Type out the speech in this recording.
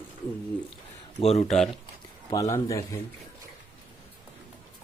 গরুটার পালান দেখেন।